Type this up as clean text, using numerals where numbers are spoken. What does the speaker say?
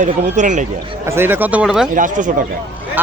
এটা কবুতরের লেগে। আচ্ছা, এটা কত পড়বে? এটা 800 টাকা।